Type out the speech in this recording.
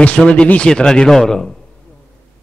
E sono divisi tra di loro.